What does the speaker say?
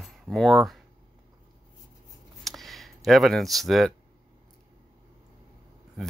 More evidence that